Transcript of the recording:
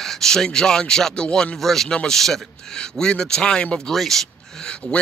St. John chapter 1, verse number 7. We in the time of grace.